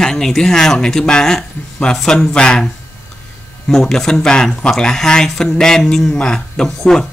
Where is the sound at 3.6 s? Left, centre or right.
Centre.